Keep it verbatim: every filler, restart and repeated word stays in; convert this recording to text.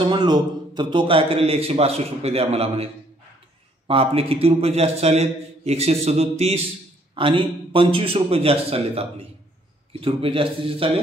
म्हणलो तर तो काय करेल, एकशे बासष्ट रुपये द्या मला म्हणेल. मग आपले किती रुपये जास्त चालेत, एकशे सदोतीस आणि पंचवीस रुपये जास्त चाललेत आपले. किती रुपये जास्तीचे चालेत?